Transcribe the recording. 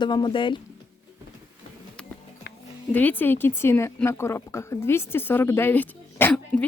Модель. Дивіться, які ціни на коробках. 249.